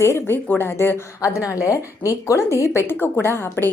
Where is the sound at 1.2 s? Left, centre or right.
Left.